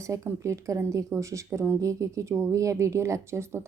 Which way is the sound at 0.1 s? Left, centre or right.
Right.